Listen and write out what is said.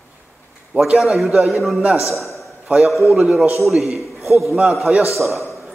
Va kana yudayinu an-nasa fayaqulu li rasulihi khudh ma tayassara.